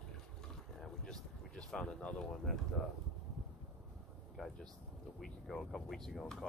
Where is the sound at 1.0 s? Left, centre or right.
Centre.